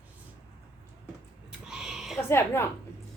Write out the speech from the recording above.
ก็แซ่บพี่น้อง